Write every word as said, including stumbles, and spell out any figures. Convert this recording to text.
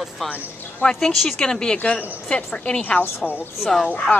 Fun. Well, I think she's going to be a good fit for any household. So. Uh,